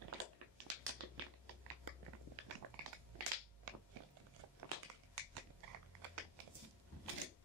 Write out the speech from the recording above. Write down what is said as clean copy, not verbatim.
(no speech)